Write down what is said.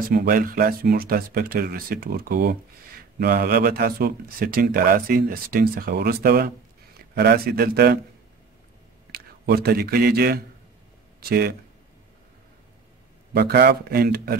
موبایل خلاص وي، موږ تاسو factory reset ورکوو. نو هغه به تاسو setting ته راسئ، د setting څخه وروسته به راسئ، دلته ورته لیکلي دي چې backup and.